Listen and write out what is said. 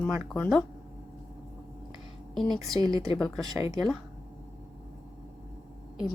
ಮಾಡಿಕೊಂಡು ಇನ್ನು ನೆಕ್ಸ್ಟ್ ಇಲ್ಲಿ ತ್ರಿಬಲ್ ಕ್ರೋಶ ಇದೆಯಲ್ಲ, ಈ.